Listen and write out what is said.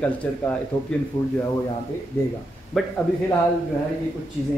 Culture का Ethiopian food जो है वो यहाँ पे देगा। बट अभी फ़िलहाल जो है ये कुछ चीज़ें।